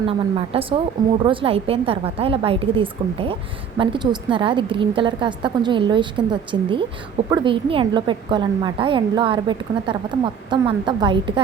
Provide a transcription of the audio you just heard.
ఉన్నామన్నమాట. So 3 రోజులు అయిపోయిన తర్వాత ఇలా బయటకు తీసుకుంటే మనకి చూస్తున్నారా, అది గ్రీన్ కలర్ కాస్త కొంచెం ఎల్లోయిష్ కింద వచ్చింది. ఇప్పుడు వీటిని ఎండలో పెట్టుకోవాలన్నమాట. ఎండలో ఆరబెట్టుకున్న తర్వాత మొత్తం అంతా వైట్గా.